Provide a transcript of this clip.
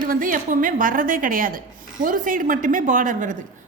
வந்து எப்போவுமே வர்றதே கிடையாது. ஒரு சைடு மட்டுமே பார்டர் வருது.